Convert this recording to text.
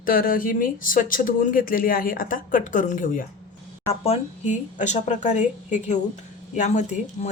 तर ही मी स्वच्छ धुवून घेतलेली आहे. आता कट करून घेऊया. आपण ही अशा प्रकारे हे घेऊन यामध्ये.